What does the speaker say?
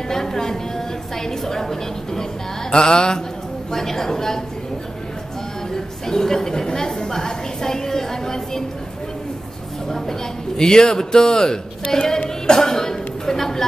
Kerana saya ni seorang penyanyi terkenal. Banyak lagu-lagu. Saya juga terkenal sebab adik saya Anuar Zain tu pun seorang penyanyi. Ya, betul. Saya ni pun pernah.